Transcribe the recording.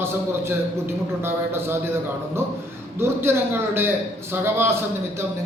മാസം കുറച്ച് ബുദ്ധിമുട്ടുണ്ടാവേണ്ട സാധ്യത കാണുന്നു. ദുർജനങ്ങളുടെ സഹവാസ നിമിത്തം.